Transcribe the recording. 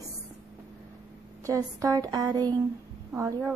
Just start adding all your